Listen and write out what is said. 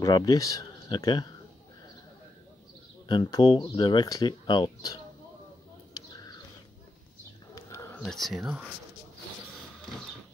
Grab this, okay, and pull directly out. Let's see now.